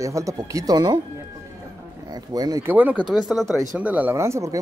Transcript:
Ya falta poquito, ¿no? Ya poquito falta. Ah, bueno, y qué bueno que todavía está la tradición de la labranza, porque hay